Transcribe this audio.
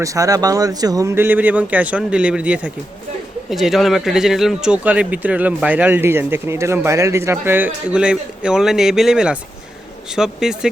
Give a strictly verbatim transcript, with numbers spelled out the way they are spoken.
সারা বাংলাদেশে home delivery এবং cash on delivery দিয়ে থাকি। এই যে এটা হলো একটা ডিজাইন, এটা হলো চোকারের ভিতরে, এটা হলো ভাইরাল ডিজাইন। দেখেন, এটা হলো ভাইরাল ডিজাইন। আপনার এগুলো অনলাইনে অ্যাভেলেবেল আছে সব পেজ থেকে।